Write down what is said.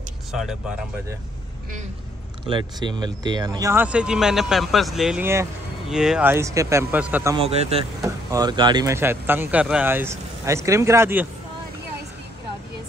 12:30 बजे। Let's see मिलती है या नहीं। यहाँ से जी मैंने पैम्पर्स ले लिए हैं। ये आइस के पैम्पर्स ख़त्म हो गए थे और गाड़ी में शायद तंग कर रहा है ice. Ice cream गिरा दिया। सारी आइसक्रीम गिरा दी है।